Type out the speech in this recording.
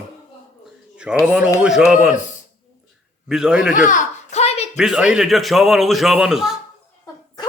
Şabanoğlu Şaban. Biz ailecek Kaybettik. Biz ailecek Şabanoğlu Şaban'ız.